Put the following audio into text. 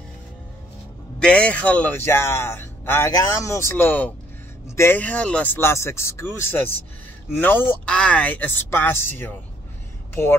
Déjalo ya. Hagámoslo. Deja las excusas. No hay espacio por